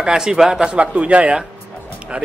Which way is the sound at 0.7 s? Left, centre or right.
Right.